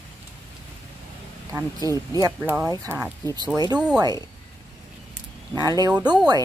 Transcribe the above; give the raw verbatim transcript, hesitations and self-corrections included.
ทำจีบเรียบร้อยค่ะ จีบสวยด้วย นะเร็วด้วย